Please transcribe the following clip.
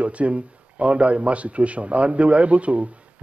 Your team under a match situation. And they were able to.